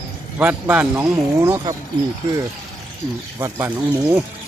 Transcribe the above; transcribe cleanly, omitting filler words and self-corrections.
วัดบ้านหนองหมูเนาะครับ นี่คือ วัดบ้านหนองหมู